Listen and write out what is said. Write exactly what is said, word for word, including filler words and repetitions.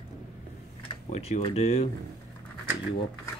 What you will do is you will